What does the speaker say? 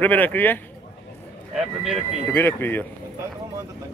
Primeira cria? É a primeira cria. Primeira cria.